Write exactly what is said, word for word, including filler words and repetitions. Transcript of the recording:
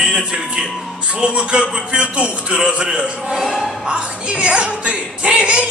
Петельки, словно как бы петух ты разряжен. Ах, невежа ты, деревенщина.